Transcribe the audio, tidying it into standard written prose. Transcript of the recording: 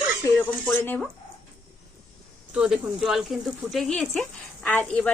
সেই রকম করে নেব। তো দেখুন জল কিন্তু ফুটে গিয়েছে। আর এবার